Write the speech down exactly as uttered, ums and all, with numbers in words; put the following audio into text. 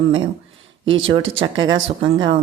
మేము. ఈ చోటు చక్కగా సుఖంగా ఉంది.